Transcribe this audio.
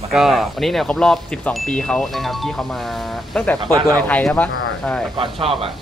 ก็วันนี้เนี่ยครบรอบ 12 ปีเขานะครับที่เขามาตั้งแต่เปิดตัวในไทยใช่ปะใช่ แต่ก่อนชอบอ่ะ